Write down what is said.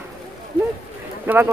Gawa.